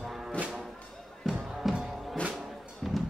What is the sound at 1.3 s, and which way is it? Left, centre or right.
Music, centre.